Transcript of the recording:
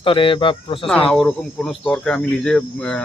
স্তরে বা প্রশাসনিক? না, ওরকম কোনো স্তরকে আমি নিজে।